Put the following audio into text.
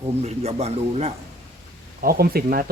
ผมถึงจะมาดูแล้ว อ๋อกรมศิลป์มา